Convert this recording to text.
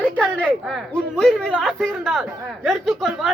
உன் உயிர் மீது ஆசை இருந்தால் எடுத்துக்கொள்.